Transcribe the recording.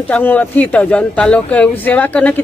चाहूँ अथी तो जनता लोग के सेवा करने की।